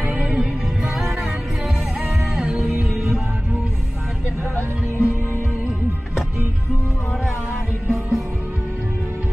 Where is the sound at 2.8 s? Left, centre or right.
Centre.